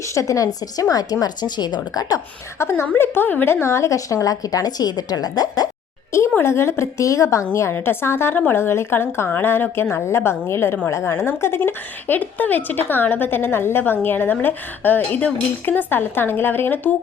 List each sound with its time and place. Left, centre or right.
0.1 s a woman's voice: left
2.6 s a woman's voice: left
6.3 s a woman's voice: left